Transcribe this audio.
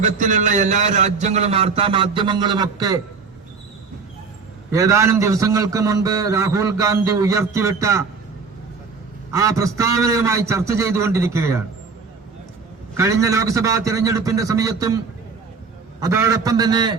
ലോകത്തിലുള്ള എല്ലാ രാജ്യങ്ങളും വാർത്താ മാധ്യമങ്ങളുമൊക്കെ ഏതാനും ദിവസങ്ങൾക്ക് മുൻപ് രാഹുൽ ഗാന്ധി ഉയർത്തിവിട്ട ആ പ്രസ്താവനയുമായി ചർച്ച ചെയ്തുകൊണ്ടിരിക്കുകയാണ്. കഴിഞ്ഞ ലോക്സഭാ തിരഞ്ഞെടുപ്പിന്റെ സമയത്തും അതോടൊപ്പം തന്നെ.